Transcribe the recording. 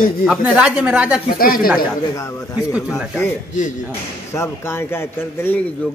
अपने राज्य में राजा किसको चुनना चाहते हैं? किसको चुनना चाहते हैं? जी जी। सब काय काय कर दिले जो।